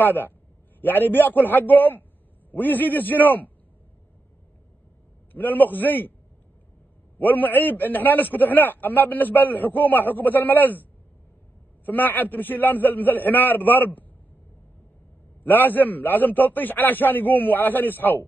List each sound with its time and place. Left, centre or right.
0.0 s a man's voice: left
5.3 s a man's voice: left
7.2 s a man's voice: left
15.4 s a man's voice: left